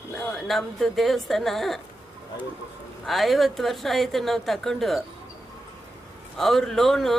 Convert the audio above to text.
ನಮ್ಮದು ದೇವಸ್ಥಾನ 50 ವರ್ಷ ಆಯಿತು ನಾವು ತಕೊಂಡು. ಅವ್ರ ಲೋನು.